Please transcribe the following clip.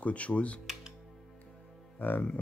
Qu'autre chose.